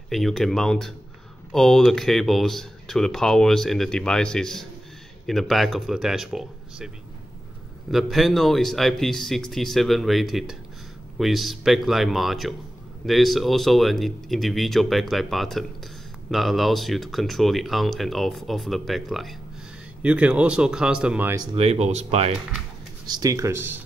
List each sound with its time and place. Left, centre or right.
0.1 s speech: centre
7.9 s speech: centre
21.5 s speech: right
23.0 s speech: centre